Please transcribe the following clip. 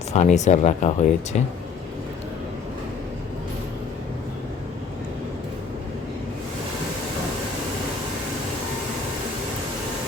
Furniture রাখা হয়েছে।